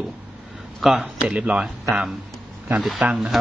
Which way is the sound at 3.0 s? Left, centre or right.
Right.